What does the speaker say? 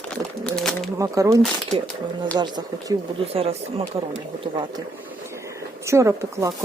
Макарончики Назар захотів, буду зараз макарони готувати. Вчора пекла.